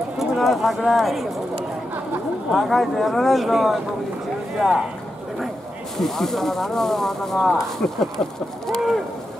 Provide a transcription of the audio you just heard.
低くな、桜井。高いとやられるぞ、特に自分じゃ。真ん中ダメだぞ、真ん中。